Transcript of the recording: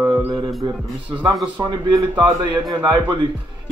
Larry Bird. Mislim, znam da su oni bili tada jedni od najboljih.